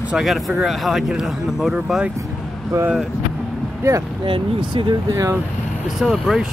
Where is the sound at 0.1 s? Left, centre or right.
Centre.